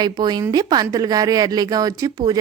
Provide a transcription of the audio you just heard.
అయిపోయింది. పంతులు గారు ఎర్లీగా వచ్చి పూజ.